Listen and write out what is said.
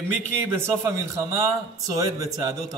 מיקי בסוף המלחמה צועד בצעדות.